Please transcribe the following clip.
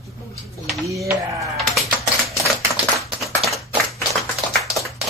이야.